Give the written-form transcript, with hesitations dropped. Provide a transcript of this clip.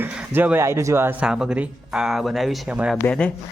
જો ભાઈ, આયરું જો આ સામગ્રી આ બનાવી છે અમારા બેને.